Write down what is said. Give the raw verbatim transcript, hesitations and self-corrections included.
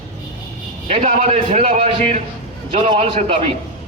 এটা আমাদের ঝিনাইদহবাসীর জনমানুষের দাবি।